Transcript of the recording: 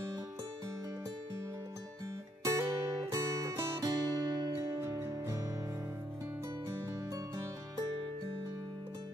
(no speech)